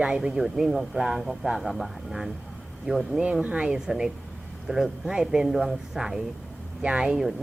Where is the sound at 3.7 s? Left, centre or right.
Centre.